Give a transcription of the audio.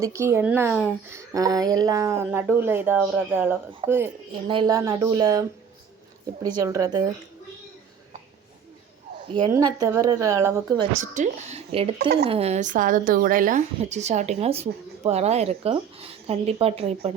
ஒதுக்கி எண்ணெய் எல்லாம் நடுவில் இதாகிறது அளவுக்கு, எண்ணெய் எல்லாம் நடுவில், எப்படி சொல்கிறது, எண்ணெய் தவறுற அளவுக்கு வச்சுட்டு எடுத்து சாதத்து கூட எல்லாம் வச்சு சாப்பிட்டிங்கன்னா சூப்பராக இருக்கும். கண்டிப்பாக ட்ரை பண்ணு.